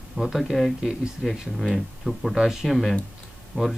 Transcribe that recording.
होता क्या है कि इस रिएक्शन में जो पोटाशियम है और।